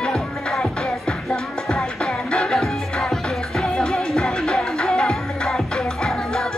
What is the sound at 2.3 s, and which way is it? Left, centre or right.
Music, centre.